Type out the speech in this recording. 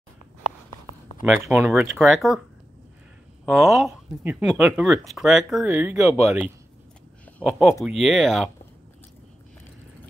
Max want a Ritz cracker? Oh, you want a Ritz cracker? Here you go, buddy. Oh, yeah.